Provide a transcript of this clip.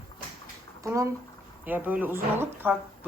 Bunun ya böyle uzun olup farklı.